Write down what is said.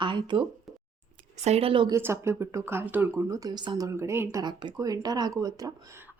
ಆಯಿತು. ಸೈಡಲ್ಲಿ ಹೋಗಿ ಚಪ್ಪಲಿ ಬಿಟ್ಟು ಕಾಲು ತೊಳ್ಕೊಂಡು ದೇವಸ್ಥಾನದೊಳಗಡೆ ಎಂಟರ್ ಆಗಬೇಕು. ಎಂಟರ್ ಆಗೋ ಹತ್ರ.